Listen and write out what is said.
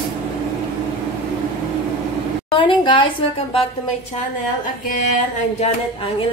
Morning guys! Welcome back to my channel again. I'm Janet Angel.